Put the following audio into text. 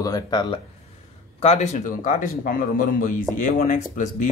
வெக்டாரில். கார்டேஷன் எடுத்துக்கோங்க. கார்டேஷன் ஃபார்முலா ரொம்ப ரொம்ப easy. A1x plus B.